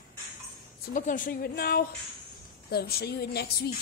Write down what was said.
So I'm not going to show you it now. Let me show you it next week.